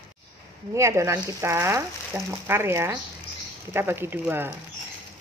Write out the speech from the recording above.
Ini adonan kita sudah mekar ya. Kita bagi dua.